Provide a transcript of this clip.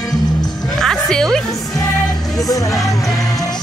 Ase wi.